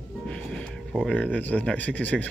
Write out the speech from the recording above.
There's a 66.